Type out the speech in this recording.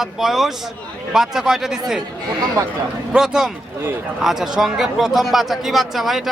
বয়স, বাচ্চা কয়টা দিচ্ছে? প্রথম বাচ্চা। প্রথম। আচ্ছা, সঙ্গে প্রথম বাচ্চা, কি বাচ্চা ভাই এটা?